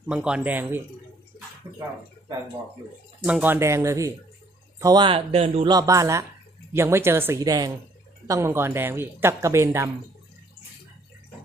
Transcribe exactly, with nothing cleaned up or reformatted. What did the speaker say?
มังกรแดงพี่ ก็แฟนบอกอยู่ มังกรแดงเลยพี่ เพราะว่าเดินดูรอบบ้านแล้ว ยังไม่เจอสีแดง ต้องมังกรแดงพี่ กับกระเบนดำ